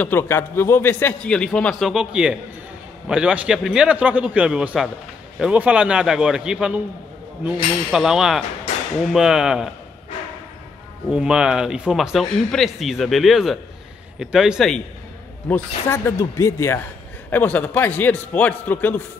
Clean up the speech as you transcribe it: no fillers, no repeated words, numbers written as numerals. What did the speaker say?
Trocado. Eu vou ver certinho ali a informação qual que é. Mas eu acho que é a primeira troca do câmbio, moçada. Eu não vou falar nada agora aqui para não falar uma informação imprecisa, beleza? Então é isso aí. Moçada do BDA. Aí, moçada, Pajero Sports trocando.